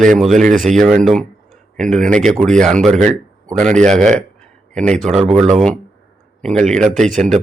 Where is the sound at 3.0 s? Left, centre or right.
Right.